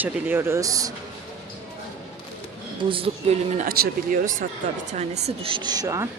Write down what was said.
Açabiliyoruz. Buzluk bölümünü açabiliyoruz. Hatta bir tanesi düştü şu an.